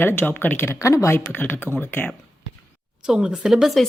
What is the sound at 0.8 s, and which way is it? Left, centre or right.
Speech, left.